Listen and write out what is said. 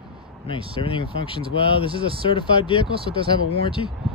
Nice, everything functions well. This is a certified vehicle, so it does have a warranty.